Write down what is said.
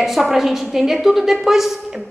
Só pra gente entender tudo, depois.